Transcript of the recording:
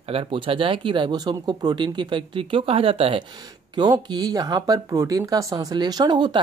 अगर पूछा जाए कि राइबोसोम को प्रोटीन की फैक्ट्री क्यों कहा जाता है, क्योंकि यहाँ पर प्रोटीन का संश्लेषण होता।